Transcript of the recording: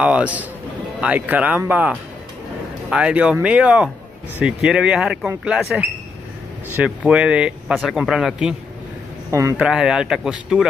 Ay, caramba. Ay, Dios mío. Si quiere viajar con clase, se puede pasar comprando aquí un traje de alta costura.